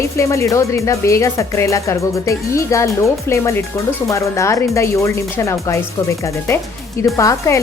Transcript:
High ಫ್ಲೇಮಲ್ಲಿ ಇಡೋದ್ರಿಂದ ಬೇಗ ಸಕ್ಕರೆ ಎಲ್ಲ ಕರ್ಗೋಗುತ್ತೆ. ಈಗ ಲೋ ಫ್ಲೇಮಲ್ಲಿ ಇಟ್ಕೊಂಡು ಸುಮಾರು ಒಂದು 6ರಿಂದ 7 ನಿಮಿಷ ನಾವು ಕಾಯಿಸ್ಕೋಬೇಕಾಗತ್ತೆ. ಇದು ಪಾಕ.